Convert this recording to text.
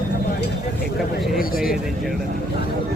एकापेक्षा एक गाई आहे त्यांच्याकडं.